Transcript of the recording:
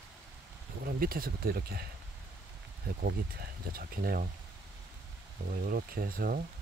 이거는 밑에서부터 이렇게 고기 이제 잡히네요. 요렇게 해서.